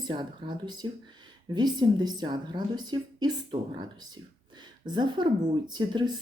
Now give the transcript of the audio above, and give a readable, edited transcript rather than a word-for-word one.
Градусів, 80 градусів і 100 градусів. Зафарбуй ці три.